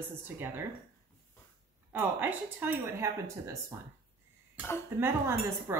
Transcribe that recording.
This is together. Oh, I should tell you what happened to this one. The metal on this broke.